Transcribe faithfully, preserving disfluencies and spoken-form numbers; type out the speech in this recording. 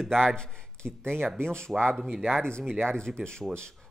Que tem abençoado milhares e milhares de pessoas.